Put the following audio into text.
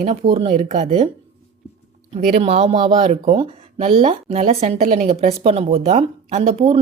பூர்ணம் இருக்காது, வெறும் மாவு மாவாக இருக்கும். நல்லா நல்லா சென்டரில் நீங்கள் ப்ரெஸ் பண்ணும்போது தான் அந்த பூர்ணம்.